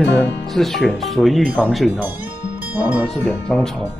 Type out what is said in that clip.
呢是选随意房型哦，然后呢是2张床。